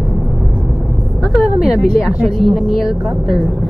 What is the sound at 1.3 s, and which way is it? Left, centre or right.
Speech, centre.